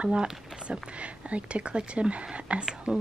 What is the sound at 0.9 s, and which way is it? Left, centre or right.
Speech, right.